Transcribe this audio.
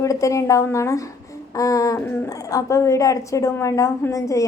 ഇവിടെ തന്നെ ഉണ്ടാവുന്നതാണ്. അപ്പോൾ വീട് അടച്ചിടും വേണ്ട, ഒന്നും ചെയ്യാം.